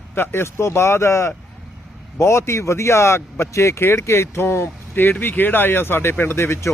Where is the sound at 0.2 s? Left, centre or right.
Left.